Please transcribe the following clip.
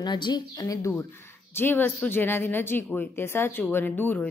નજીક અને દૂર. જે વસ્તુ જેનાથી નજીક હોય તે સાચું અને દૂર હોય.